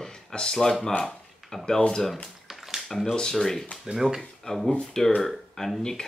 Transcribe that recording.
A Slugma, a Beldum, a Milcery, The milk. A Woopter, a Nick.